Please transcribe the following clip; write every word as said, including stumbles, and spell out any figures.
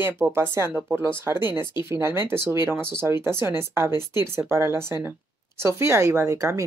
Tiempo paseando por los jardines y finalmente subieron a sus habitaciones a vestirse para la cena. Sofía iba de camino.